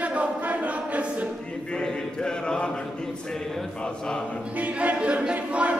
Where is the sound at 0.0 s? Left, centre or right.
Right.